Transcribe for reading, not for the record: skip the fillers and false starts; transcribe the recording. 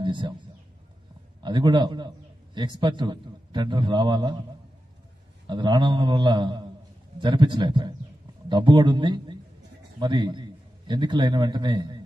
చేశాం. అది కూడా ఎక్స్పర్ట్ టెండర్ రావాలా, అది రావడం వల్ల జరిపించలేకపోయాం. డబ్బు కూడా ఉంది. మరి ఎన్నికలైన వెంటనే.